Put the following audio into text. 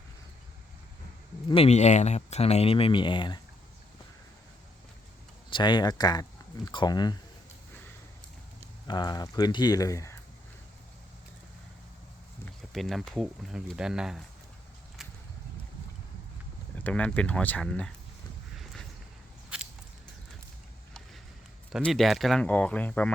ไม่มีแอร์นะครับ ข้างในนี่ไม่มีแอร์นะ ใช้อากาศของ พื้นที่เลย นี่ก็เป็นน้ำพุนะครับอยู่ด้านหน้า ตรงนั้นเป็นหอฉันนะ ตอนนี้แดดกำลังออกเลยประมาณ